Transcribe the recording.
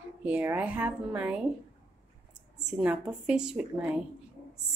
Here I have my snapper fish with my